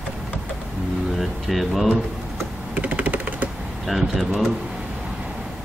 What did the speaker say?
Table, timetable.